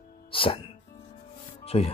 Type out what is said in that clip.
神。所以。